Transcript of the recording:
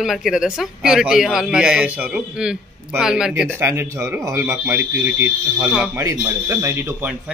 Mark ಇರೋದಾ sir? Purity hall mark. BIS ಅವರು, ಹಾಲ್ mark ಇದೆ. ಸ್ಟ್ಯಾಂಡರ್ಡ್ಸ್ ಅವರು ಹಾಲ್ ಮಾರ್ಕ್ ಮಾಡಿ, ಪ್ಯೂರಿಟಿ ಹಾಲ್ ಮಾರ್ಕ್ ಮಾಡಿ ಇದು ಮಾಡಿರ್ತಾರೆ. 92.5.